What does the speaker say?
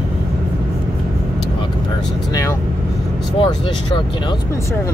Comparisons. Now, as far as this truck, you know, it's been serving